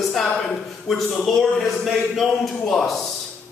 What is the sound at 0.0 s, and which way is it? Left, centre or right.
A man's voice, centre.